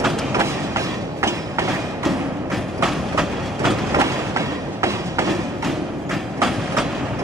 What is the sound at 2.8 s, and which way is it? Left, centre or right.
Train, centre.